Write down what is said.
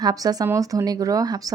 half চা চামচ ধনে গুঁড়ো, হাফ চা